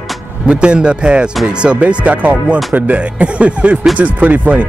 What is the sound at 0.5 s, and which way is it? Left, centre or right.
Speech, centre.